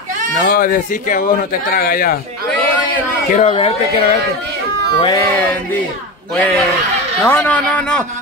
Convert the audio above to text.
No, decís que a vos no te traga ya. Quiero verte, quiero verte. Wendy, Wendy. No, no, no, no.